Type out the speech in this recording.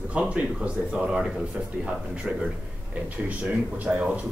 The country because they thought Article 50 had been triggered too soon, which I also